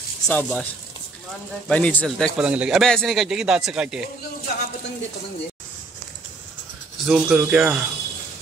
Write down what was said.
शाबाश भाई, नीचे चलते हैं, पतंग लगे। अबे ऐसे नहीं काटेगी, दांत से काटे। पतंग दे, पतंग दे। जूम करूँ क्या?